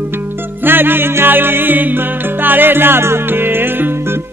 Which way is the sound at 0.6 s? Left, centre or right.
Right.